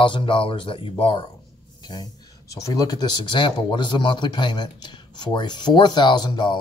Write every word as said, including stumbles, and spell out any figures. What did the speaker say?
thousand dollars that you borrow. Okay, so if we look at this example, what is the monthly payment for a four thousand dollar